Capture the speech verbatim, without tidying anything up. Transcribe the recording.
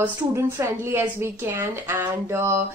Student friendly as we can, and uh,